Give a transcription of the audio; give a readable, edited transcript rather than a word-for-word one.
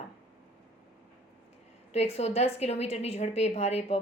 તો 110 કિલોમીટરની ઝડપે ભારે.